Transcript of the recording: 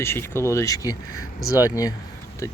Колодочки задні.